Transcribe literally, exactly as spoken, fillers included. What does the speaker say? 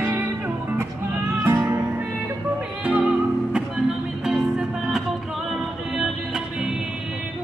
Filho comigo, mas não me deixe sentar na poltrona no dia de domingo.